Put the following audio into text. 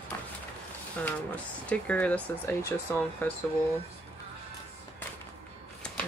A sticker that says Asia Song Festival.